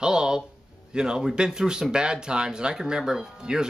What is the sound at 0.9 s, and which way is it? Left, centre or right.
Speech, centre.